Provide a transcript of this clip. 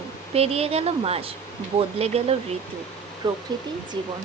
পেরিয়ে গেল মাস, বদলে গেল ঋতু, প্রকৃতি জীবন।